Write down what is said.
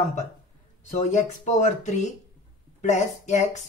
So x power 3 plus x.